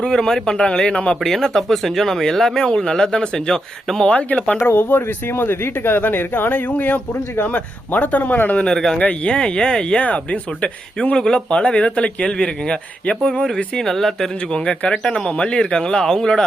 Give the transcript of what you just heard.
உருகுற மாதிரி பண்றாங்களே, நம்ம அப்படி என்ன தப்பு செஞ்சோம்? நம்ம எல்லாமே அவங்களுக்கு நல்லா தானே செஞ்சோம். நம்ம வாழ்க்கையில பண்ற ஒவ்வொரு விஷயமும் அந்த வீட்டுக்காக தானே இருக்கு. ஆனா இவங்க ஏன் புரிஞ்சுக்காம மடத்தனமா நடந்துன்னு இருக்காங்க? ஏன் ஏன் ஏன் அப்படின்னு சொல்லிட்டு இவங்களுக்குள்ள பல விதத்துல கேள்வி இருக்குங்க. எப்பவுமே ஒரு விஷயம் நல்லா தெரிஞ்சுக்கோங்க. கரெக்டா நம்ம மல்லி இருக்காங்களா, அவங்களோட